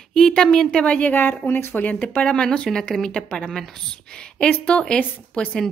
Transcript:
Y también te va a llegar un exfoliante para manos y una cremita para manos. Esto es pues en